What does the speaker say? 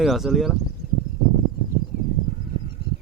అసలు ఇలా.